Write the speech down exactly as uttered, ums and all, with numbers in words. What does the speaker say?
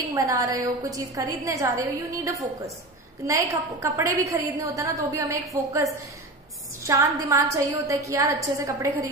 बना रहे हो, कोई चीज खरीदने जा रहे हो, you need a focus. नए कपड़े भी खरीदने होते हैं ना, तो भी हमें एक फोकस, शांत दिमाग चाहिए होता है कि यार अच्छे से कपड़े खरीद।